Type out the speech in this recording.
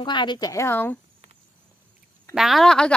Có ai đi trễ không? Bạn ở đó ở.